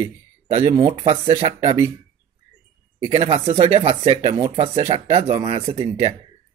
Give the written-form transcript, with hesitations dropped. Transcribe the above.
তাহলে মোট পাচ্ছে 7টা বি, এখানে পাচ্ছে 6টা, পাচ্ছে একটা, মোট পাচ্ছে 7টা, জমা আছে 3টা।